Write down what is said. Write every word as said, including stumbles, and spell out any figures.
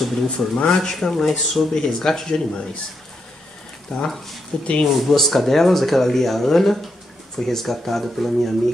Sobre informática, mas sobre resgate de animais. Tá? Eu tenho duas cadelas, aquela ali é a Ana, foi resgatada pela minha amiga.